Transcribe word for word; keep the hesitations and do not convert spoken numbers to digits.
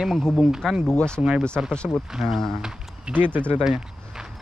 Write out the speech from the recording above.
Ini menghubungkan dua sungai besar tersebut. Nah, gitu ceritanya.